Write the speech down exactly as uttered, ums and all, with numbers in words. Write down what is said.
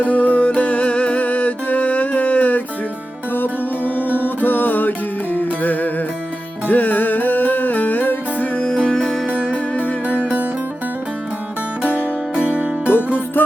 Öleceksin, tabuta gireceksin. Dokuz.